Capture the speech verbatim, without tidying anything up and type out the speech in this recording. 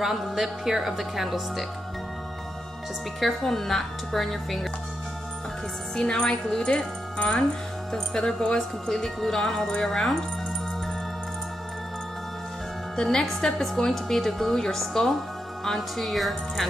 Around the lip here of the candlestick. Just be careful not to burn your finger. Okay, so see, now I glued it on. The feather boa is completely glued on all the way around. The next step is going to be to glue your skull onto your candle.